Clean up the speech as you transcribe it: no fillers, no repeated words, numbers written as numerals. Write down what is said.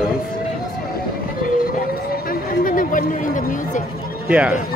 I'm gonna wondering the music. Yeah.